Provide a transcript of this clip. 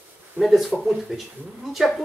Nedesfăcut. Deci nici atunci.